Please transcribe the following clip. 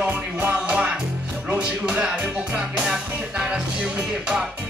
Only one one 路地裏でも関係なくて鳴らしてるヒップホップ。